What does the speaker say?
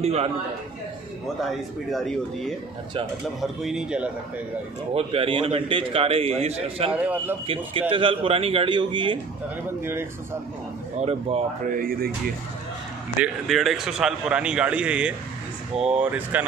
बाहर निकाल। बहुत हाई स्पीड गाड़ी होती है। अच्छा। मतलब हर कोई नहीं चला सकता इस गाड़ी को। बहुत प्यारी है ना, विंटेज कार है ये। मतलब कितने साल पुरानी गाड़ी होगी ये? तकरीबन 150 साल तो। अरे बाप रे, ये देखिए 150 साल पुरानी गाड़ी है ये। और इसका।